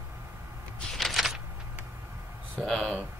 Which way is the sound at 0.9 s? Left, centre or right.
Centre.